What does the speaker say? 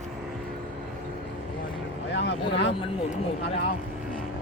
เอายังอ่ะ เออลมมันหมุนหมุน ดาว